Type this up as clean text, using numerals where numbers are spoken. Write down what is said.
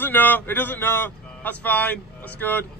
Doesn't know, he doesn't know. That's fine, that's good.